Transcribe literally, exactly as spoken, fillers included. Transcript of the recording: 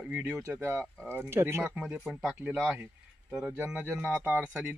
व्हिडिओच्या त्या रिमार्कमध्ये पण टाकलेला आहे. तर ज्यांना ज्यांना आता आडसाली.